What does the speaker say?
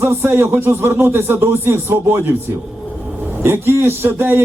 За все я хочу звернутися до усіх свободівців, які ще деякі.